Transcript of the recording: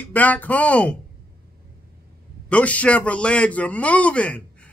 Back home. Those Chevrolets are moving.